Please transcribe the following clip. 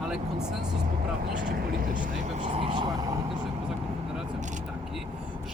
Ale konsensus poprawności politycznej we wszystkich siłach politycznych poza Konfederacją był taki,